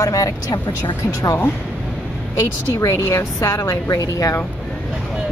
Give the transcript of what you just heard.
Automatic temperature control, HD radio, satellite radio.